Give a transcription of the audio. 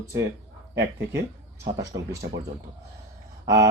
হচ্ছে 1 থেকে 27 নং পৃষ্ঠা পর্যন্ত। আর